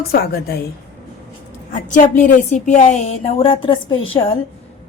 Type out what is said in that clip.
स्वागत आहे. आजची आपली रेसिपी आहे नवरात्र स्पेशल.